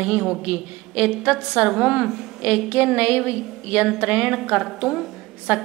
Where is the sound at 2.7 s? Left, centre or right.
Right.